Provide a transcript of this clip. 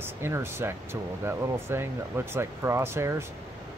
Intersect tool, that little thing that looks like crosshairs.